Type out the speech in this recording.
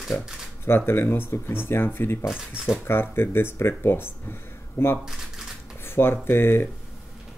Că fratele nostru Cristian Filip a scris o carte despre post. Acum, foarte